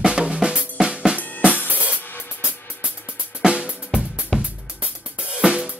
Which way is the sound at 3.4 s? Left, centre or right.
Right.